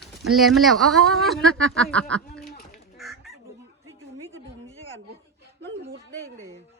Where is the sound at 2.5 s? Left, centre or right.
Left.